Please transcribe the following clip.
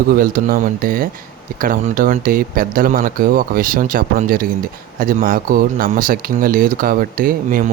వెళ్తున్నామంటే ఇక్కడ ఉన్నటువంటి పెద్దలు మనకు ఒక విషయం చెప్పడం జరిగింది. అది మాకు నమ్మశక్యంగా లేదు కాబట్టి మేము.